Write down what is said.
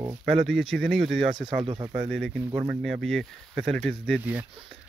पहले तो ये चीज़ें नहीं होती थी आज से साल 2 साल पहले, लेकिन गवर्नमेंट ने अभी ये फैसिलिटीज़ दे दी है।